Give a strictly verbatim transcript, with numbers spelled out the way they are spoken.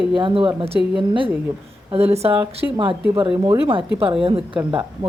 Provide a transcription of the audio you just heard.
ചെയ്യാമെന്ന് പറഞ്ഞാൽ ചെയ്യുന്നെ ചെയ്യും. അതിൽ സാക്ഷി മാറ്റി പറയും, മൊഴി മാറ്റി പറയാൻ നിൽക്കണ്ട.